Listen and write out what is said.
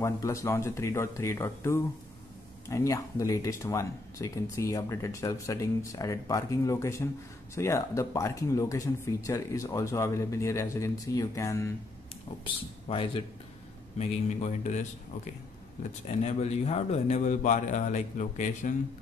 OnePlus Launcher 3.3.2, and yeah, the latest one. So you can see updated self settings, added parking location. So yeah, the parking location feature is also available here. As you can see, you can, oops, why is it making me go into this? Okay, let's enable. You have to enable like location.